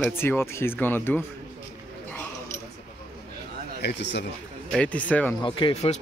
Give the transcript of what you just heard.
Let's see what he's gonna do. 87. 87. Okay, first.